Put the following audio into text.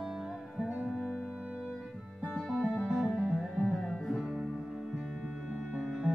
(no speech)